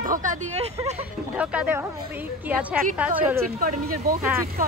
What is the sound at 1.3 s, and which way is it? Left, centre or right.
A woman's voice, centre.